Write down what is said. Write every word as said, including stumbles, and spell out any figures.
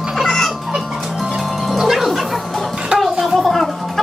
All right, you guys, listen, um,